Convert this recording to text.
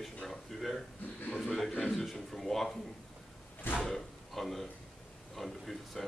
Route through there. Of course, where they transition from walking to onto Puget Sound.